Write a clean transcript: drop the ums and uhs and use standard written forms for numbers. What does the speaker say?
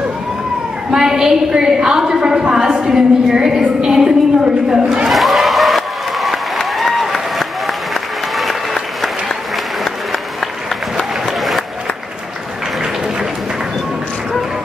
My 8th grade algebra class student of the year is Anthony Lorico.